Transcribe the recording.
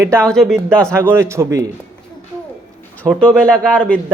এটা হচ্ছে বিদ্যাসাগরের ছবি, ছোটবেলাকার।